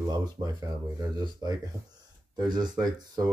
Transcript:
Loves my family. They're just like so.